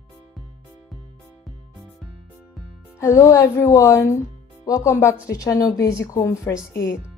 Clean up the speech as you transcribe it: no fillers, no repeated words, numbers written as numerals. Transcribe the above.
Hello everyone, welcome back to the channel Basic Home First Aid.